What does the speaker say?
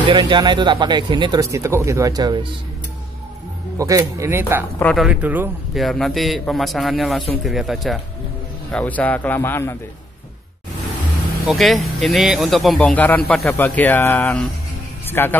Jadi rencana itu tak pakai gini terus ditekuk gitu aja wis. Oke, ini tak protoli dulu biar nanti pemasangannya langsung dilihat aja, nggak usah kelamaan nanti. Oke, ini untuk pembongkaran pada bagian skakel.